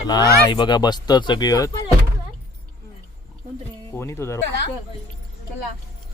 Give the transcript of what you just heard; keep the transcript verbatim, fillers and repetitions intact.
चला, ही बघा, बसत सगळी होत. कोणी तो. चला.